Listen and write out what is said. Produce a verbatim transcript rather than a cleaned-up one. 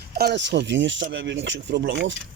Ale schodzi, nie stawia większych problemów.